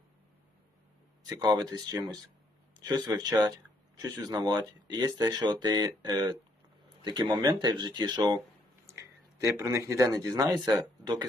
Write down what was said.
Цікавитись чимось, щось вивчати, щось узнавати. І є те, що ти такі моменти в житті, що ти про них ніде не дізнаєшся, доки.